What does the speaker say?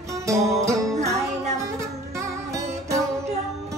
1, 2, 5 hay tóc trắng.